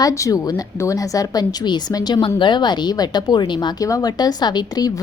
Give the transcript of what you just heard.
जून 2025 म्हणजे मंगळवारी वटपौर्णिमा किंवा वटसावित्री.